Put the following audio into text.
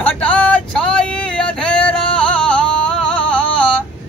घटा छाई अंधेरा।